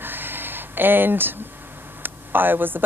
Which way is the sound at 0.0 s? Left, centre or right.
Right.